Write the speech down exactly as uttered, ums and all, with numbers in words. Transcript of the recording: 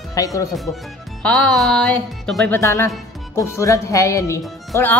High करो सबको, हाय। तो भाई बताना खूबसूरत है या नहीं। और आप।